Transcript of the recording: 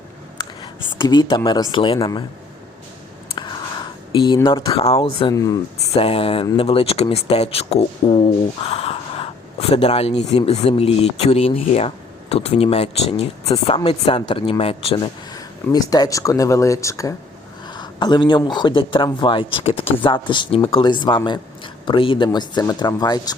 З квітами, рослинами. І Нордхаузен – це невеличке містечко у федеральній землі Тюрінгія, тут в Німеччині. Це самий центр Німеччини. Містечко невеличке, але в ньому ходять трамвайчики, такі затишні. Ми колись з вами проїдемо з цими трамвайчиками.